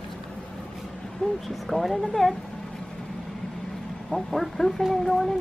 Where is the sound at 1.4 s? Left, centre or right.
Centre.